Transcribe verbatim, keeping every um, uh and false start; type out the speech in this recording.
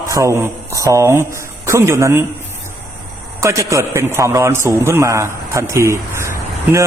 โพรงของเครื่องยนต์นั้น ก็จะเกิดเป็นความร้อนสูงขึ้นมาทันที เนื่อง